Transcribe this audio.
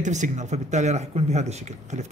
Signal، فبالتالي راح يكون بهذا الشكل. خلي.